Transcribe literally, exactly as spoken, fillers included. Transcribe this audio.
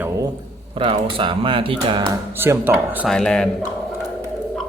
ยวเราสามารถที่จะเชื่อมต่อสายแลน